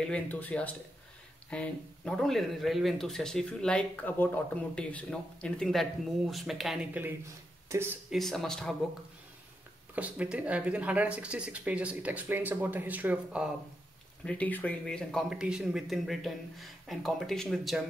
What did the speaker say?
Railway enthusiast, and not only railway enthusiast, if you like about automotives, anything that moves mechanically, this is a must-have book, because within 166 pages it explains about the history of British railways and competition within Britain and competition with Germany.